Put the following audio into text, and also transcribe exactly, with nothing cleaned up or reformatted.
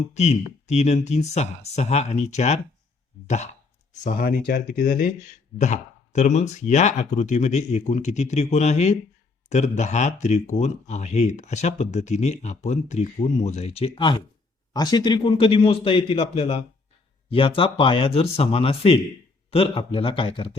तीन, तीन आणि तीन सहा, सहा आणि चार दहा. सहा आणि चार किती झाले? दहा. तर मग या आकृतीमध्ये एकूण किती त्रिकोण आहेत? तर दहा त्रिकोण आहेत. अशा पद्धतीने आपण त्रिकोण मोजायचे आहेत. असे त्रिकोण कधी मोजता येतील आपल्याला? याचा पाया जर समान असेल तर आपल्याला काय करता?